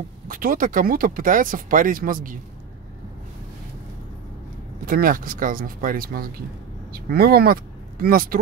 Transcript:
Кто-то кому-то пытается впарить мозги. Это мягко сказано, впарить мозги. Типа, мы вам настроим.